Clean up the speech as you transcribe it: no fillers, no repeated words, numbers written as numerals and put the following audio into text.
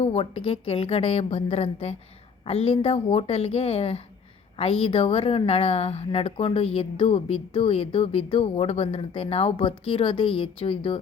ಒಟ್ಟಿಗೆ ಕೆಳಗಡೆ ಬಂದ್ರಂತೆ. ಅಲ್ಲಿಂದ ಹೋಟೆಲ್ಗೆ 5 ಅವರ್ ನಡ್ಕೊಂಡು ಎದ್ದು ಬಿದ್ದು ಎದ್ದು ಬಿದ್ದು ಓಡಿ ಬಂದ್ರಂತೆ. ನಾವು ಬದುಕಿರೋದೇ ಹೆಚ್ಚು ಇದು.